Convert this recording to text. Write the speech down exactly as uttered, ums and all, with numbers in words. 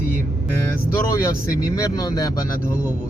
Е, Здоров'я всім і мирного неба над головою.